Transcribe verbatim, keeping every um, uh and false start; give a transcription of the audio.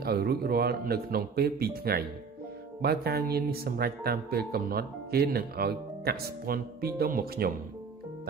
ឲ្យរួចរាល់នៅក្នុងពេលពីរថ្ងៃ។ បើការងារនេះសម្រេចតាមពេលកំណត់ គេនឹងឲ្យកាក់ស្ពាន់ពីរដុំមកខ្ញុំ។